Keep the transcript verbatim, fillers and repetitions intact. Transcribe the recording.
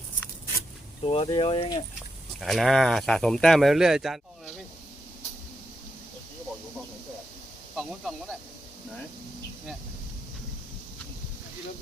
ตัวเดียวเองอ่ะ อ่าน่าสะสมแต้มไปเรื่อยอาจารย์ ห้องเลยพี่ ฝั่งนู้นฝั่งนู้นแหละ ไหน เนี่ย